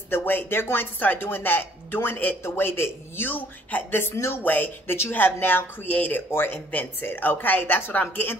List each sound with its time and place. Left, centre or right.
0.1 s a woman's voice: left
2.4 s a woman's voice: left
4.4 s a woman's voice: left
6.3 s a woman's voice: left